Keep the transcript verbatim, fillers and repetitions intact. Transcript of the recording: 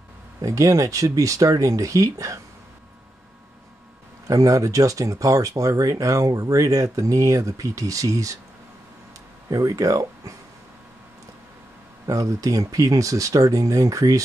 Again, it should be starting to heat. I'm not adjusting the power supply right now. We're right at the knee of the P T Cs. Here we go. Now that the impedance is starting to increase,